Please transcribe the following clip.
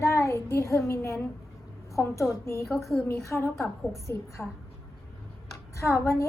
ได้ determinant ของโจทย์นี้ก็คือมีค่าเท่ากับ 60 ค่ะ ค่ะวันนี้